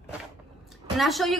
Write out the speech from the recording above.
And I'll show you